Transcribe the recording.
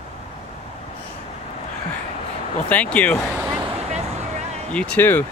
Well, thank you. Have a good rest of your ride. You too.